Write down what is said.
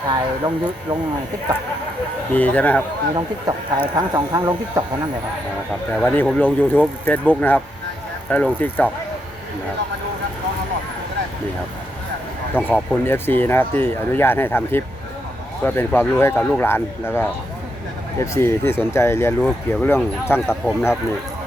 ถ่ายลง TikTok มีใช่ไหมครับ มีลง TikTok ถ่ายครั้งสองครั้งลง TikTok เท่านั้นเลยครับ อ๋อครับแต่วันนี้ผมลง YouTube Facebook นะครับ และลง TikTok นะครับ นี่ครับ ต้องขอบคุณ FC นะครับที่อนุญาตให้ทำคลิป เพื่อเป็นความรู้ให้กับลูกหลาน แล้วก็ FC ที่สนใจเรียนรู้เกี่ยวกับเรื่องช่างตัดผมนะครับนี่